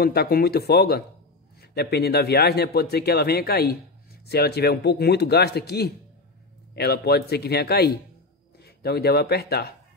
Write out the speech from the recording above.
Quando tá com muita folga, dependendo da viagem, né, pode ser que ela venha cair. Se ela tiver um pouco muito gasta aqui, ela pode ser que venha cair. Então o ideal é apertar.